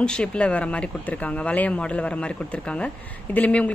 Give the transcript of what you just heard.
ஷேப்பில் வர மாதிரி கொடுத்துருக்காங்க. வளைய மாடல் வர மாதிரி கொடுத்துருக்காங்க. இதுலேயுமே உங்களுக்கு.